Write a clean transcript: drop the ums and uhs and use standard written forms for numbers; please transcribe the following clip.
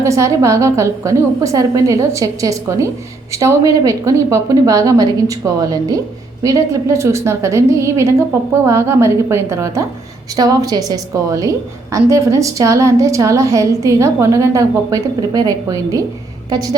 ఒకసారి బాగా కలుపుకొని ఉప్పు సరిపోయిందో చెక్ చేసుకొని స్టవ్ మీద పెట్టుకొని ఈ పప్పుని బాగా మరిగించుకోవాలండి. వీడియో క్లిప్లో చూస్తున్నారు కదండి, ఈ విధంగా పప్పు బాగా మరిగిపోయిన తర్వాత స్టవ్ ఆఫ్ చేసేసుకోవాలి. అంతే ఫ్రెండ్స్, చాలా అంటే చాలా హెల్తీగా పొన్నగంటాకు పప్పు అయితే ప్రిపేర్ అయిపోయింది. ఖచ్చితంగా.